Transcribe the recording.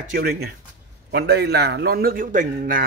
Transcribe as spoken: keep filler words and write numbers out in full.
Triều đình này. Còn đây là lon nước hữu tình là.